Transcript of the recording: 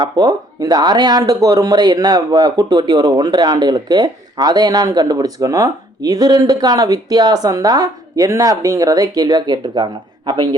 அப்போது இந்த அரை ஆண்டுக்கு ஒரு முறை என்ன கூட்டு வட்டி வரும் 1.5 ஆண்டுகளுக்கு, அதை என்னன்னு கண்டுபிடிச்சிக்கணும். இது ரெண்டுக்கான வித்தியாசம்தான் என்ன அப்படிங்கிறத கேள்வியாக கேட்டிருக்காங்க. அப்போ இங்கே